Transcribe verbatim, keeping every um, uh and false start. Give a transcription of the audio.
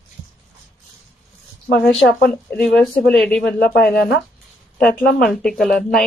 मगाशी आपण reversible eddy मधला पाहिला ना, त्यातला multi colour nine.